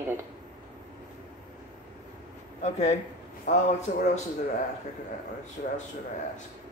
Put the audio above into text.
Okay. So what else is there to ask? What else should I ask?